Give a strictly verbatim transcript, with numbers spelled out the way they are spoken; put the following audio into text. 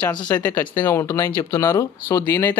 Chances అయితే ఖచ్చితంగా ఉంటున్నాయని చెప్తున్నారు. సో దీనైతే.